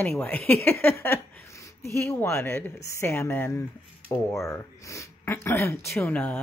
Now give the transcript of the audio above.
Anyway, he wanted salmon or tuna.